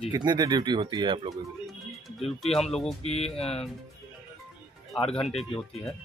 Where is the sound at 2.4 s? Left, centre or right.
Centre.